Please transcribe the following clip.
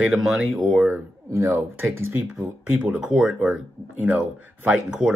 Pay the money or, you know, take these people to court or, you know, fight in court.